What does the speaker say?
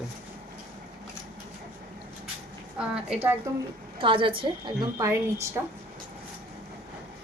এটা একদম কাজ আছে, একদম পায়ের নিচটা।